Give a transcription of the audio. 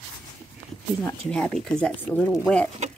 He's not too happy because that's a little wet.